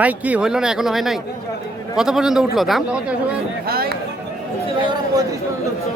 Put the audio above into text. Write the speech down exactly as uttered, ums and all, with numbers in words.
ভাই, কি হইলো না? এখনো হয় নাই? কত পর্যন্ত উঠলো দাম?